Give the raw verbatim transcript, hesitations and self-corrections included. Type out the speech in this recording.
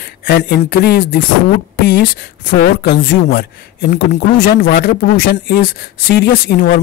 And increase the food peace for consumer. In conclusion, water pollution is serious environmental.